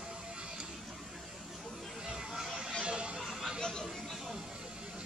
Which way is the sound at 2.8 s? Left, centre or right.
Right.